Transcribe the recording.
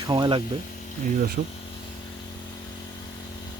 সময় লাগবে। এই দর্শক।